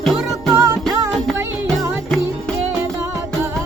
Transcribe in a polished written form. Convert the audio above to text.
কথা কইয়া চিত্তে দাগা।